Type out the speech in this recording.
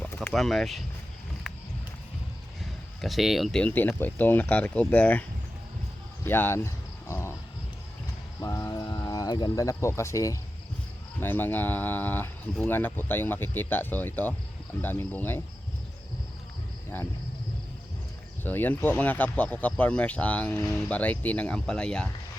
Ka-farmers. Kasi unti-unti na po itong naka-recover. Yan. Oh. Maganda na po kasi may mga bunga na po tayong makikita. So ito, ang daming bunga eh. Yan. So yun po mga kapwa ko ka-farmers ang variety ng ampalaya.